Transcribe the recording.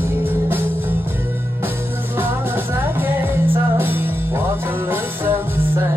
As long as I gaze on Waterloo sunset.